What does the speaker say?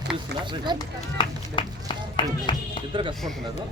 చూస్తున్నా, ఇద్దరు కష్టపడుతున్నారు.